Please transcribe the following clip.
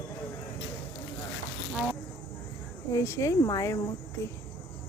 এই সেই মায়ের মূর্তি।